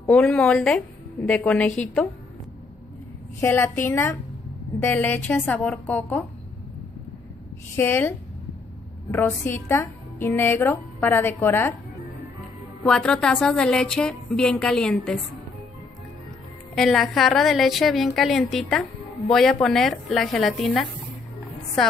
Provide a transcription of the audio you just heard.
Un molde de conejito, gelatina de leche sabor coco, gel rosita y negro para decorar, 4 tazas de leche bien calientes. En la jarra de leche bien calientita voy a poner la gelatina sabor.